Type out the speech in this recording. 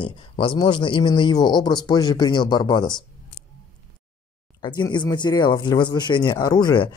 Возможно, именно его образ позже принял Барбадос. Один из материалов для возвышения оружия